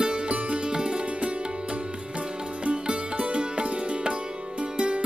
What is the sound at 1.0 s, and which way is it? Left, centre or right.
Music, right.